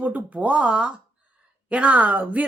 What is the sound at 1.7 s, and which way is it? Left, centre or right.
Speech, right.